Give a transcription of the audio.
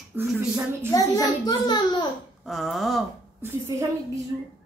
Je lui fais jamais de bisous. Maman. Ah. Je lui fais jamais de bisous.